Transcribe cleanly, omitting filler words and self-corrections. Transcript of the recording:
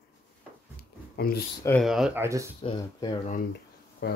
I just play around.